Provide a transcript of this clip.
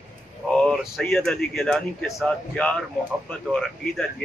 और सैयद अली गिलानी के साथ प्यार, मोहब्बत और अकीदत।